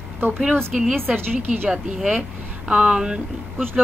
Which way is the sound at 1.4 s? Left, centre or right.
Right.